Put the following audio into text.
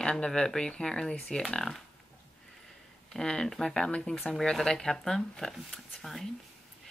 End of it, but you can't really see it now. And my family thinks I'm weird that I kept them, but it's fine.